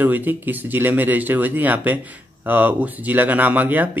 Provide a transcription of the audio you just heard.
हुई थी, किस जिले में रजिस्टर हुई थी, यहाँ पे उस जिला का नाम आ गया।